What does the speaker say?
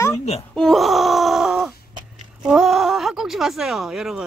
뭐 있네. 우와, 와, 학꽁치 봤어요, 여러분.